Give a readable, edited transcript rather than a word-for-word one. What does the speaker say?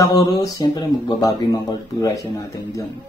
Sa chorus, syempre magbabago yung mga chord progression natin dyan.